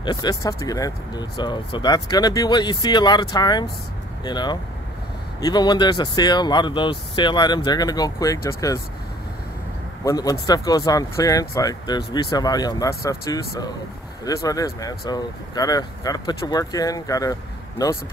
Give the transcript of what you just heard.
It's tough to get anything, dude. So that's gonna be what you see a lot of times, you know. Even when there's a sale, a lot of those sale items, they're gonna go quick just because when stuff goes on clearance, like there's resale value on that stuff too. So it is what it is, man. So gotta put your work in, gotta know some.